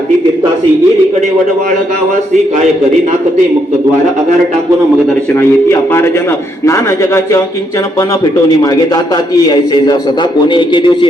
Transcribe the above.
तीर्थासी इरीकडे वडवाळ गावासी काय करी नाथ ते मुक्तद्वार आधार टाकून मग दर्शना येती अपार जन. नाना जगाचे किंचनपण फिटोनी मागे जाता ती. ऐसे सदा कोणी एके दिवशी.